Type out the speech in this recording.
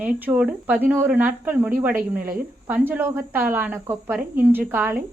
நேற்றோடு 11 நாட்கள் முடிவடையும் நிலையில் பஞ்சலோகத்தாலான கொப்பரை இன்று காலை